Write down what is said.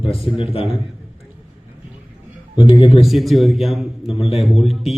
പ്രസിന്റെ അടുത്താണ്. അപ്പോൾ നിങ്ങൾക്ക് ക്വസ്റ്റ്യൻസ് ചോദിക്കാം. നമ്മളുടെ ഹോൾ ടീം.